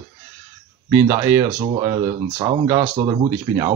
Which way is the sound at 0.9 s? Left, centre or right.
Centre.